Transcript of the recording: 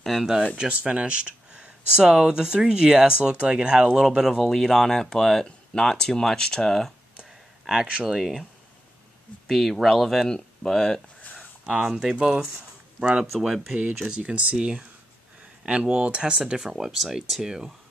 And the just finished. So the 3GS looked like it had a little bit of a lead on it, but not too much to actually be relevant. But they both brought up the web page, as you can see, and we'll test a different website too.